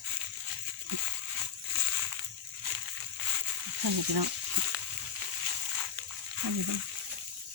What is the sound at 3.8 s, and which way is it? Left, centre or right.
Speech, right.